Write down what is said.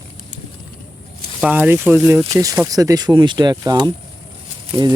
পাহাড়ি ফজলি হচ্ছে সবচেয়ে সুমিষ্ট একটা আম। এই।